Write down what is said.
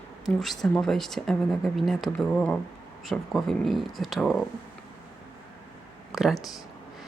Już samo wejście Ewy do gabinetu było, że w głowie mi zaczęło grać.